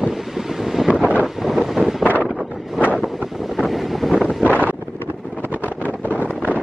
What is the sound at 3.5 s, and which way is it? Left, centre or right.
Wind noise, centre.